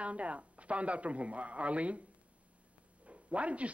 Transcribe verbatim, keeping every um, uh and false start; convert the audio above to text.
Found out. Found out from whom? Ar- Arlene? Why did you